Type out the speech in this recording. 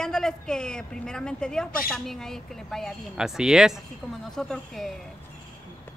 Que primeramente Dios, pues también ahí es que les vaya bien. Así es. Así como nosotros que.